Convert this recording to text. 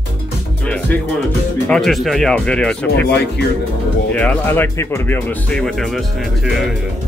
You want to take one and just video? I'll just, yeah, I'll video it. So people, It's more like here than on the wall. Yeah, I like people to be able to see what they're listening to. Yeah.